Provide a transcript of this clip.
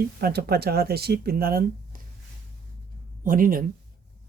반짝반짝하듯이 빛나는 원인은